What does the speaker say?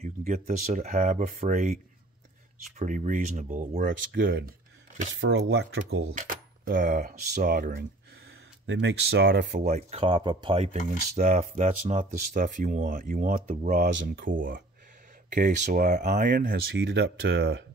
You can get this at Harbor Freight. It's pretty reasonable. It works good. It's for electrical soldering. They make solder for like copper piping and stuff. That's not the stuff you want. You want the rosin core. Okay, so our iron has heated up to